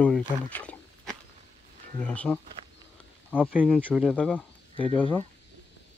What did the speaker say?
이렇게 한번 졸려서 앞에 있는 줄에다가 내려서.